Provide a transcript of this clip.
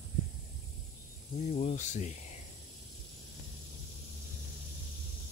We will see.